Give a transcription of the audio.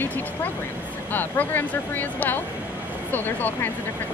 Do teach programs. Programs are free as well. So there's all kinds of different